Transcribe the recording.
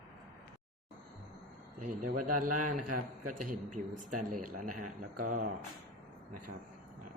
จะเห็นได้ว่าด้านล่างนะครับ ก็จะเห็นผิวสแตนเลสแล้วนะฮะ แล้วก็ นะครับ